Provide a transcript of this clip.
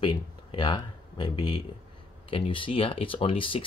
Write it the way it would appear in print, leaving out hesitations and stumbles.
Pin, yeah. Maybe can you see? Yeah, it's only 6.